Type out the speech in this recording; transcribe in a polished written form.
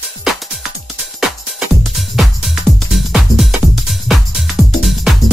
(no speech)